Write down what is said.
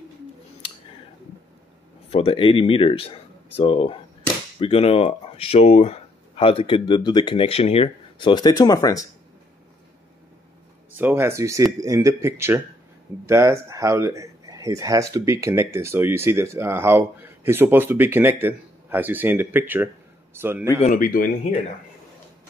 For the 80 meters. So we're gonna show how to do the connection here. So stay tuned, my friends. So as you see in the picture, that's how it has to be connected. So you see that how he's supposed to be connected, as you see in the picture. So now we're gonna be doing it here now.